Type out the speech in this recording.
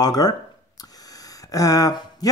Lager. Yeah,